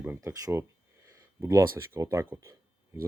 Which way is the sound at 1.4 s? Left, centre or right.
Right.